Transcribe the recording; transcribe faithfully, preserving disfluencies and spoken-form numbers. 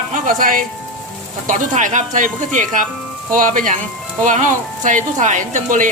เราก็ใส่ ขั้นตอนสุดท้ายครับใส่มะเขือเทศครับเพราะว่าเป็นหยังเพราะว่าเราใส่สุดท้ายมันจังบ่เละ